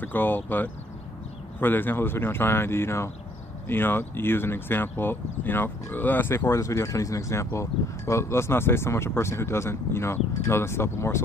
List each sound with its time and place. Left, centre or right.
0.0 s speech: left